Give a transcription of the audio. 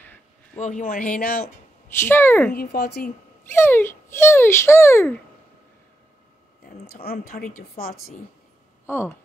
Well, you want to hang out? Sure. You, Foxy? Yeah, sure. I'm talking to Foxy. Oh.